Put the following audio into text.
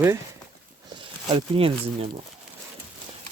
Ale pieniędzy nie ma.